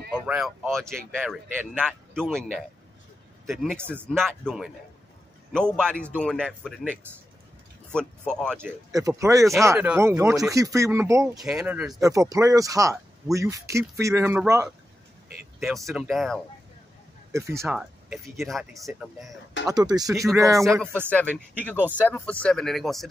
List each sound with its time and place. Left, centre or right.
0.1 s speech: centre
3.4 s speech: centre
8.3 s speech: centre
8.5 s speech: centre
17.3 s speech: centre
17.7 s speech: centre
19.6 s speech: centre
21.8 s speech: centre